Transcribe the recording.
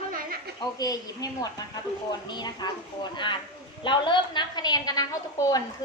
โอเค หยิบให้หมดนะคะ ทุกคนนี่นะคะ ทุกคนอ่ะเราเริ่มนับคะแนนกันนะคะทุกคน